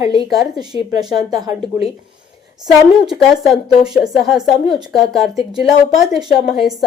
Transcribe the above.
ಹಳ್ಳಿ, ಕಾರ್ಯದರ್ಶಿ ಪ್ರಶಾಂತ ಹಂಡಗುಳಿ, ಸಂಯೋಜಕ ಸಂತೋಷ್, ಸಹ ಸಂಯೋಜಕ ಕಾರ್ತಿಕ್, ಜಿಲ್ಲಾ ಉಪಾಧ್ಯಕ್ಷ ಮಹೇಶ್.